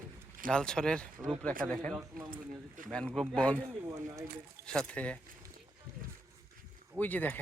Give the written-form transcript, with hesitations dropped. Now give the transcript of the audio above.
ঢালচরের রূপরেখা দেখেন, ম্যানগ্রোভ বন সাথে ওই যে দেখেন।